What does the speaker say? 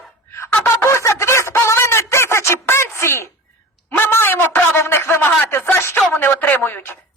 А бабуся 2,5 тисячі пенсії. Ми маємо право в них вимагати, за що вони отримують.